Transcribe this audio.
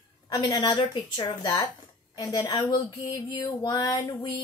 I mean, another picture of that. And then I will give you 1 week.